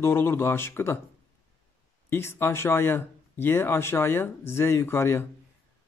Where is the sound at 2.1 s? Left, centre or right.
Left.